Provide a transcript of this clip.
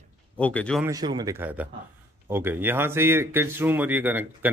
Okay, जो हमने शुरू में दिखाया था। हाँ। ओके, यहाँ से ये किड्स रूम और ये।